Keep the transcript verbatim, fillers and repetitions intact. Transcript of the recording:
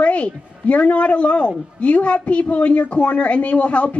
Afraid. You're not alone. You have people in your corner and they will help you.